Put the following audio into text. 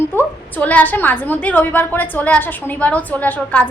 কিন্তু চলে আসে মাঝে মধ্যেই, রবিবার করে চলে আসে, শনিবারও চলে আসে, ওর কাজ।